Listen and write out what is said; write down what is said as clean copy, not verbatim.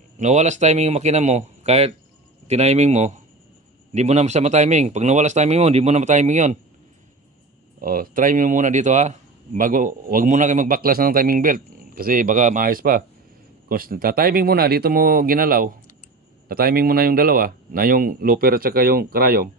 Nawala sa timing yung makina mo, kahit tiniming mo, di mo na sa matiming. Pag nawala sa timing mo, di mo na matiming yon. O, try mo muna dito ha. Bago, wag muna kayo magbaklas ng timing belt kasi baka maayos pa. Kung timing mo na, dito mo ginalaw, na-timing mo na yung dalawa, na yung looper at saka yung karayom.